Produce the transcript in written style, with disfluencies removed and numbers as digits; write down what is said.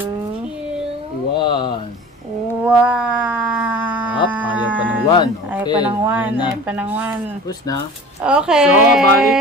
Two. 1. 1. Up, ayaw pa ng 1. Okay, Ayaw pa ng 1. Ayaw pa ng 1. Tapos na. Okay. So, balik.